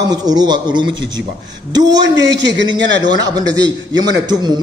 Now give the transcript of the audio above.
Mu tsoro ba tsoro muke ji ba. Duk wanda yake ganin yana da wani abin da zai yi mana tubmu.